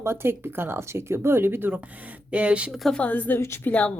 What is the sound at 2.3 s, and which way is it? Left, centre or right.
Speech, centre.